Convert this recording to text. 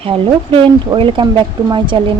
Hello friend, welcome back to my channel.